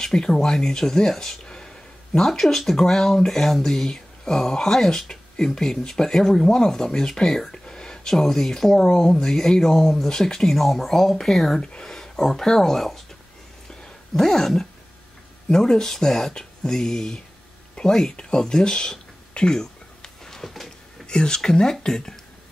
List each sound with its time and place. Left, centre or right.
0.0 s speech: centre
1.4 s a sound: left
2.1 s speech: centre
14.1 s speech: centre
18.1 s a sound: centre
21.1 s speech: centre